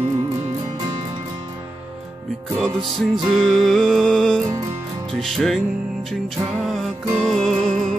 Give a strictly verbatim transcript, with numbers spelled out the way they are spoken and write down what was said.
Because the sings chỉ sinh chính cha cơ.